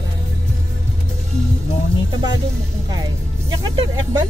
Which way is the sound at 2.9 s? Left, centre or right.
Centre.